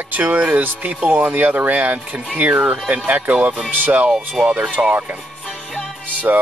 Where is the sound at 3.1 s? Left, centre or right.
Right.